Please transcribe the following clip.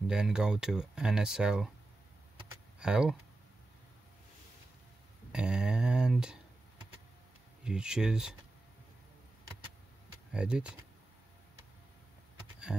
Then go to NSLL and you choose edit.